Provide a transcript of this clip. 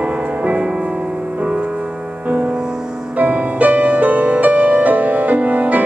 (no speech)